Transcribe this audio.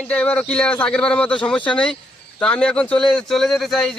এবারও ক্লিয়ার আছে, আগের বারের মতো সমস্যা নেই। তো আমি এখন চলে চলে যেতে চাই।